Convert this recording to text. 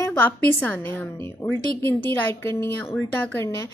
वापस आना है हमने, उल्टी गिनती राइट करनी है, उल्टा करना है।